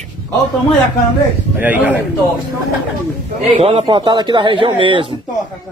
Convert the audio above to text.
Olha o tamanho da cana dele. Olha aí, galera. Cana plantada aqui da região mesmo.